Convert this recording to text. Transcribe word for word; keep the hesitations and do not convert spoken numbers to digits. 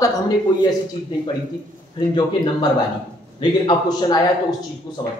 तक हमने कोई ऐसी चीज नहीं पढ़ी थी फ्रिंजों के नंबर वाली, लेकिन अब क्वेश्चन आया तो उस चीज को समझ।